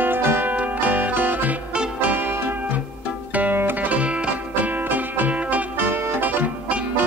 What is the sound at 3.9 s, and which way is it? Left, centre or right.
Music, centre.